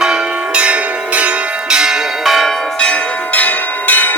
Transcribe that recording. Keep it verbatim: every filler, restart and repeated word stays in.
(no speech)